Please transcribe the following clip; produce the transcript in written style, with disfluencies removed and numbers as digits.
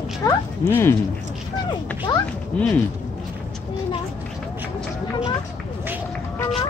있어? 음. 하나 있어? 음. 하나? 하나? 하나?